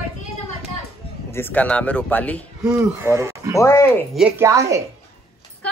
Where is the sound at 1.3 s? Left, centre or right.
Centre.